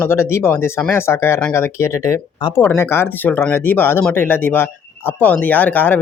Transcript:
அதோட தீபா வந்து செமையா சாக்காயிடுறாங்க அதை கேட்டுட்டு. அப்போ உடனே கார்த்தி சொல்கிறாங்க, தீபா அது மட்டும் இல்லை தீபா, அப்பா வந்து யார் காரை